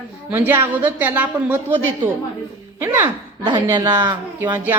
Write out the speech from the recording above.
म्हणजे अगोदर त्याला आपण महत्व देतो, है ना, धान्याला किंवा जे.